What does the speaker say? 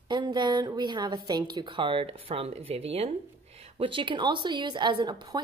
And then we have a thank you card from Vivian, which you can also use as an appointment.